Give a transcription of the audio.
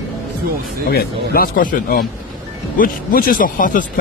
206. Okay, last question. Which is the hottest